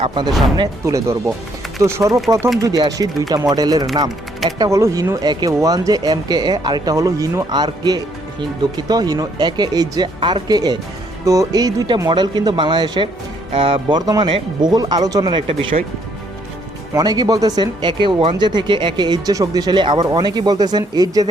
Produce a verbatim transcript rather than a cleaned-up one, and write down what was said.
আপনাদের সামনে তুলে ধরবো। তো সর্বপ্রথম যদি আসি দুইটা মডেলের নাম, একটা হলো হিনো একে one J M K A, আরেকটা হলো হিনো আর কে, দুঃখিত, হিনো একে H J R K A. তো এই দুইটা মডেল কিন্তু বাংলাদেশে বর্তমানে বহুল আলোচনার একটা বিষয়। অনেকেই বলতেছেন একে ওয়ান জে থেকে একে এইচ জে শক্তিশালী, আবার অনেকেই বলতেছেন এইচ জে।